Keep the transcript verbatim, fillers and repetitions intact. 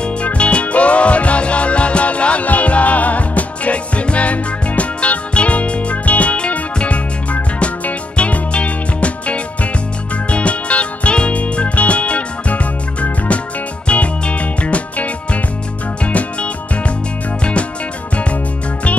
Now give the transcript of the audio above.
Oh la la la la la la la, taxi man.